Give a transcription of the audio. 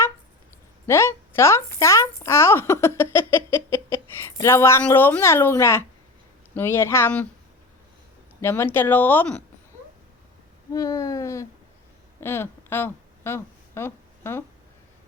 หนึ่ง สอง สาม เอา ระวังล้มนะลูกนะ หนูอย่าทำ เดี๋ยวมันจะล้ม เออ เออ เอา เอา เอา เอา